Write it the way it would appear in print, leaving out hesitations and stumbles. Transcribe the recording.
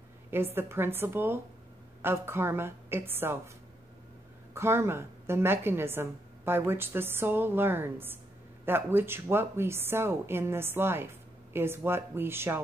Is the principle of karma itself. Karma, the mechanism by which the soul learns that what we sow in this life is what we shall.